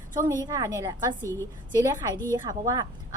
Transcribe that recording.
ช่วงนี้ค่ะเนี่ยแหละก็สีเรียขายดีค่ะ เพราะว่า